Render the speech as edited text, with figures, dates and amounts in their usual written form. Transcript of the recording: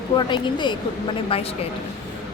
পুরোটাই কিন্তু মানে 22 ক্যারেটের।